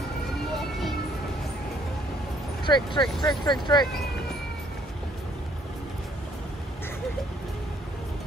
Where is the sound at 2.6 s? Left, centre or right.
Centre.